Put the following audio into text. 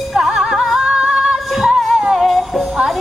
কাছে। আর।